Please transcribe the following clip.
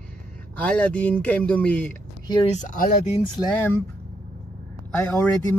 Aladdin came to me. Here is Aladdin's lamp. I already